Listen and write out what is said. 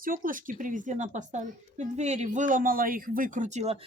Стеклышки привезли, нам поставили. И двери выломала их, выкрутила.